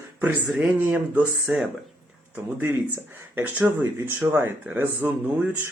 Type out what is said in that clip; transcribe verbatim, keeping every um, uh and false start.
Презрінням до себе. Тому дивіться, якщо ви відчуваєте резонуючу